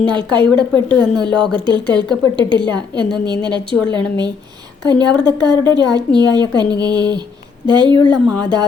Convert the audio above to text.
നിന്നാൽ കൈവിടപ്പെട്ടു എന്ന് ലോകത്തിൽ കേൾക്കപ്പെട്ടിട്ടില്ല എന്ന് നീ നനച്ചുകൊള്ളണമേ. കന്യാവ്രതക്കാരുടെ രാജ്ഞിയായ കന്യകയെ, ദയയുള്ള മാതാ.